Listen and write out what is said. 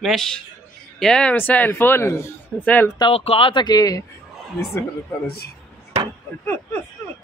ماشي. يا مساء الفل، مساء. توقعاتك إيه؟ 2-0 للترجي.